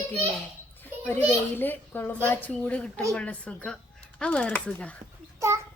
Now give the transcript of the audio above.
പിന്നെ ഒരു വെയില് കൊള്ളുമ്പോ ആ ചൂട് കിട്ടുമ്പോഴുള്ള സുഖം, അത് വേറെ സുഖ.